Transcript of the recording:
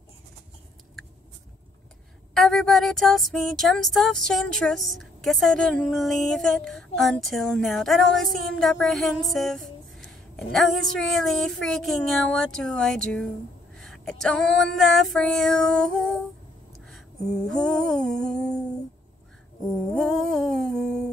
Everybody tells me gem stuff's dangerous. Guess I didn't believe it until now. Dad always seemed apprehensive, and now he's really freaking out. What do I do? I don't want that for you. Ooh, ooh.